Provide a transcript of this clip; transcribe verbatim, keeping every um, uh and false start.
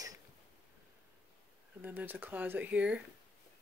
And then there's a closet here.